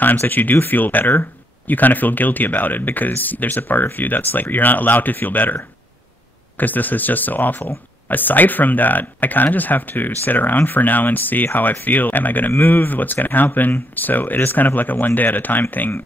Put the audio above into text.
Times that you do feel better, you kind of feel guilty about it because there's a part of you that's like, you're not allowed to feel better because this is just so awful. Aside from that, I kind of just have to sit around for now and see how I feel. Am I going to move? What's going to happen? So it is kind of like a one day at a time thing.